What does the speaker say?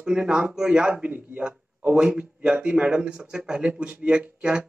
उसने नाम को याद भी नहीं किया और वहीं जाती मैडम ने सबसे पहले पूछ लिया कि क्या।